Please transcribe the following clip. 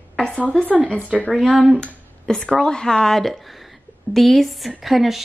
I saw this on Instagram. This girl had these kind of